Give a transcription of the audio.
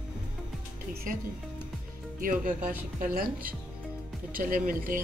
ठीक है जी, ये हो गया काशिफ का लंच। तो चले मिलते हैं।